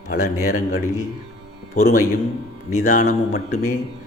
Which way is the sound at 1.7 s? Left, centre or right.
Left.